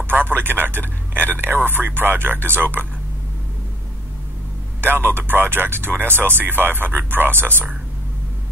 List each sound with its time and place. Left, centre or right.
0.0 s speech: right
5.1 s speech: right